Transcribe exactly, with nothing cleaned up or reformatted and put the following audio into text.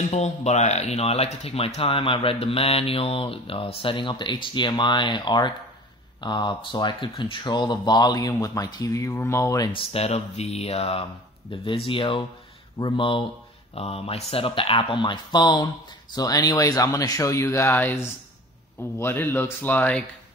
Simple, but I, you know, I like to take my time. I read the manual, uh, setting up the H D M I ARC, uh, so I could control the volume with my T V remote instead of the, um, the Vizio remote. Um, I set up the app on my phone. So anyways, I'm gonna show you guys what it looks like.